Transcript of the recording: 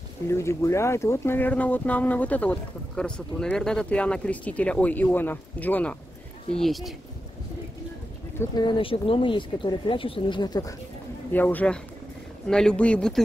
Люди гуляют. Вот, наверное, вот нам на вот эту вот красоту. Наверное, этот Иоанна Крестителя, ой, Иона, Джона есть. Тут, наверное, еще гномы есть, которые прячутся. Нужно так, я уже на любые бутылки.